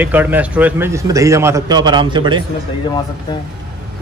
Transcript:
एक curd Maestro इसमें, जिसमें दही जमा सकते हो आप आराम से बड़े। इसमें दही जमा सकते हैं।